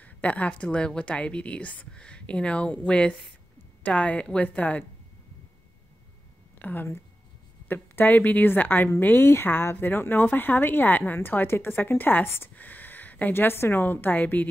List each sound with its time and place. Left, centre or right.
0.0 s a woman's voice: left
6.6 s a woman's voice: left